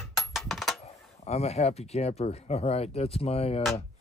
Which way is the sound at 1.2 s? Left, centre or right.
Left.